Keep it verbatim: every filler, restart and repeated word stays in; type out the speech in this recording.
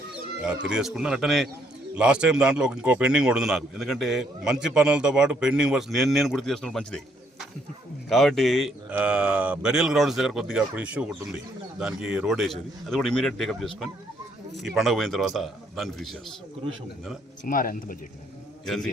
ఆ, తెలియజేసుకున్నాను. అట్లనే last time దాంట్లో ఒక ఇంకో పెండింగ్ కూడా ఉంది నాకు. ఎందుకంటే మంచి పనులతో పాటు పెండింగ్ వర్క్స్ నేను నేను గుర్తు చేస్తున్నప్పుడు మంచిదే కాబట్టి బెరియల్ గ్రౌండ్స్ దగ్గర కొద్దిగా ఒక ఇష్యూ ఒకటి ఉంది, దానికి రోడ్ వేసేది. అది కూడా immediate take up చేసుకొని ఈ పండగ పోయిన తర్వాత దాన్ని ఫినిష్ చేస్తాం. సుమారు ఎంత బడ్జెట్? ఏంది?